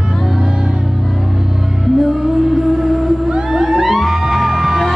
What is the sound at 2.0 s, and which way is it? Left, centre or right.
Music, centre.